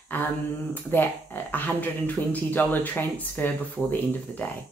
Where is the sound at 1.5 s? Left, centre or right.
Left.